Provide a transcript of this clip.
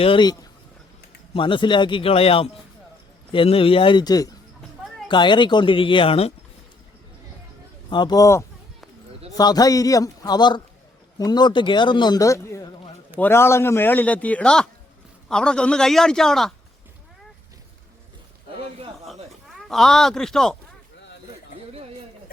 കയറി മനസ്സിലാക്കി കളയാം എന്ന് വിചാരിച്ച് കയറിക്കൊണ്ടിരിക്കുകയാണ്. അപ്പോൾ സധൈര്യം അവർ മുന്നോട്ട് കയറുന്നുണ്ട്. ഒരാളങ്ങ് മേളിലെത്തി. എടാ അവിടെ ഒന്ന് കൈ കാണിച്ചാടാ. ആ കൃഷ്ണോ.